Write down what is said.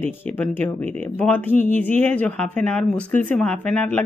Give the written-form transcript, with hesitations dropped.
देखिए बन के हो गई है। बहुत ही ईजी है, जो half an hour मुश्किल से half an hour लग।